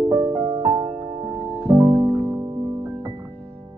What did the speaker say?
(no speech)